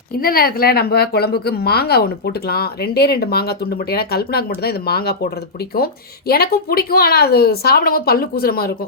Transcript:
இந்த நேரத்தில் நம்ம குழம்புக்கு மாங்காய் ஒன்று போட்டுக்கலாம். ரெண்டே ரெண்டு மாங்காய் துண்டு மட்டும். ஏன்னா கல்பனாக்கு மட்டும் தான் இது மாங்காய் போடுறது பிடிக்கும். எனக்கும் பிடிக்கும். ஆனால் அது சாப்பிடும்போது பல்லு கூசுற மாதிரி இருக்கும்.